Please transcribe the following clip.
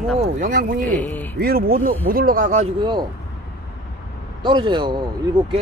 영양분이 위로 못 올라가 가지고요. 떨어져요. 7개.